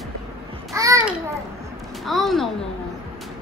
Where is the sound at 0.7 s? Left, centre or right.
Centre.